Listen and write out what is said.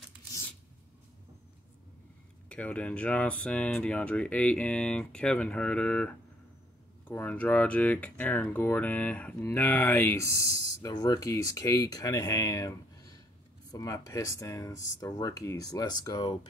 Keldon Johnson, DeAndre Ayton, Kevin Huerter, Goran Dragic, Aaron Gordon. Nice. The rookies, Cade Cunningham for my Pistons. The rookies. Let's go.